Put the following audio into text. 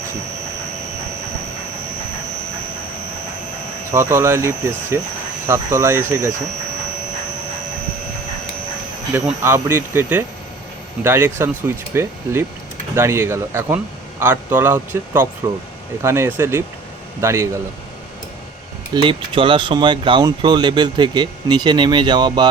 ছতলায় lift এসছে, সাততলায় এসে গেছে। দেখুন, আপরিড কেটে ডাইরেকশান সুইচ পেয়ে লিফট দাঁড়িয়ে গেল। এখন আটতলা হচ্ছে টপ ফ্লোর, এখানে এসে লিফট দাঁড়িয়ে গেল। লিফট চলার সময় ground floor level থেকে নিচে নেমে যাওয়া বা